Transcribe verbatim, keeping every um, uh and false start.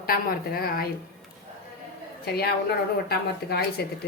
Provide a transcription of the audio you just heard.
ஒட்டாமல் வரதுக்காக ஆயில், சரியா? ஒன்றோட ஒன்று ஒட்டாமல் வரதுக்கு ஆயில் சேர்த்துட்டு.